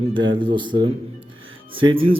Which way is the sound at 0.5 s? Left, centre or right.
Centre.